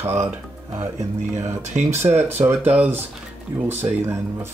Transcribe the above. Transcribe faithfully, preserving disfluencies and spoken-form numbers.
Card uh, in the uh, team set. So it does, you will see then with